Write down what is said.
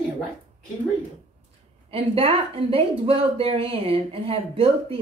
Right? Keep reading. And they dwelt therein, and have built thee.